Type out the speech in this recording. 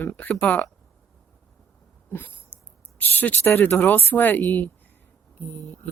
Chyba 3-4 dorosłe i